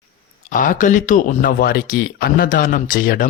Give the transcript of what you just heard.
ఆకలితో ఉన్నవారికి అన్నదానం చేయడం.